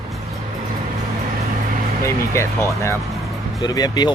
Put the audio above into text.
ไม่มีแกะถอดนะครับจดทะเบียนปี